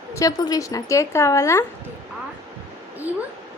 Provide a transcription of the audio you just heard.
చెప్పు కృష్ణ, కేక్ కావాలా? ఇవు.